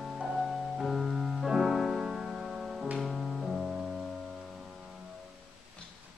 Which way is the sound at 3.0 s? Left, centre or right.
Centre.